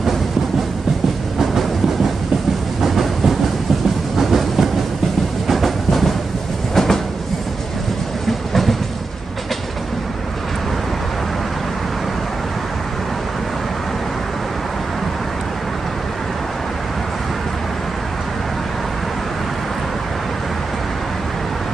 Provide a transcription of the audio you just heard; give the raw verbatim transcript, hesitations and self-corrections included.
(no speech)